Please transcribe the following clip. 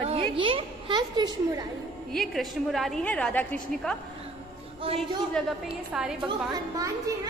ये है कृष्ण मुरारी। ये कृष्ण मुरारी है राधा कृष्ण का। और एक ही जगह पे ये सारे भगवान। हनुमान जी हैं।